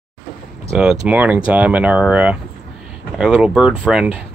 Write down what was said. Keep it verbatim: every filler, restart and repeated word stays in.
So it's morning time, and our, uh, our little bird friend